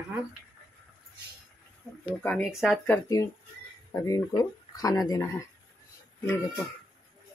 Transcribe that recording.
हाँ, दो काम एक साथ करती हूँ। अभी उनको खाना देना है। ये देखो।